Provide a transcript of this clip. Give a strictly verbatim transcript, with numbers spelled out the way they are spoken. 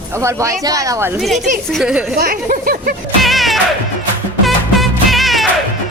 వాళ్ళు బాయ్సే కదా వాళ్ళు.